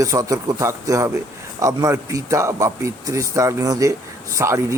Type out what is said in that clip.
সতর্ক থাকতে হবে। আপনার পিতা বা পিতৃস্থানীয়দের শারীরিক।